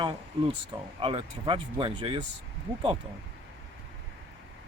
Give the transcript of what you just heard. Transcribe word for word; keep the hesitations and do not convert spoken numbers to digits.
Ludzką, ale trwać w błędzie jest głupotą.